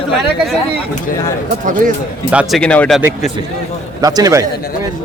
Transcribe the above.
যাচ্ছে কিনা ওইটা দেখতেছে। যাচ্ছে নি ভাই?